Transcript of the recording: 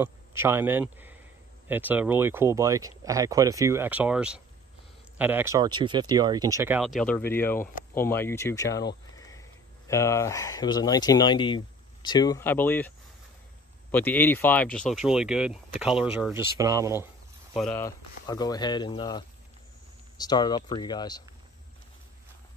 Chime in. It's a really cool bike. I had quite a few XRs. I had an XR250R. You can check out the other video on my YouTube channel. It was a 1992, I believe. But the 85 just looks really good. The colors are just phenomenal. But I'll go ahead and start it up for you guys.